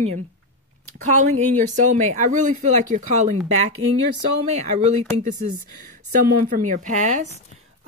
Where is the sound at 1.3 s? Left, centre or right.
Right.